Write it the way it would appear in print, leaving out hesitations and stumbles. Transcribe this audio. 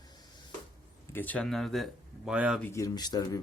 Geçenlerde bayağı bir girmişler bir.